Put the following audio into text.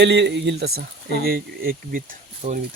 येईल तसं एक एक एक बीत, दोन बीत.